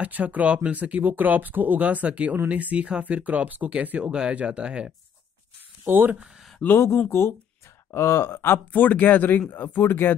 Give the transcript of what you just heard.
अच्छा क्रॉप मिल सके, वो क्रॉप्स को उगा सके। उन्होंने सीखा फिर क्रॉप्स को कैसे उगाया जाता है और लोगों को अब फूड गैदरिंग।